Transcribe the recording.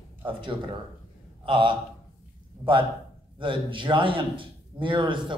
of Jupiter. But the giant mirrors that